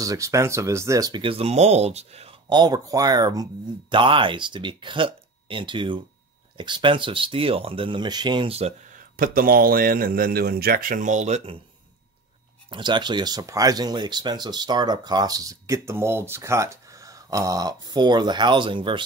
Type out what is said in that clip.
As expensive as this, because the molds all require dies to be cut into expensive steel, and then the machines to put them all in, and then to injection mold it. And it's actually a surprisingly expensive startup cost is to get the molds cut for the housing versus